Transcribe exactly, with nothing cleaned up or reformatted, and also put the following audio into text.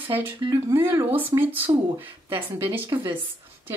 Fällt mühelos mir zu, dessen bin ich gewiss. Die